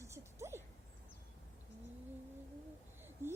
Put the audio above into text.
Widzicie tutaj?